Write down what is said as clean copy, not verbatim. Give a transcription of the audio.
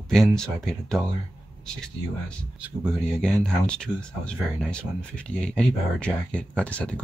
Bin, so I paid $1. 60 US. Scuba hoodie again, Houndstooth, that was a very nice one, 58. Eddie Bauer jacket, got this at the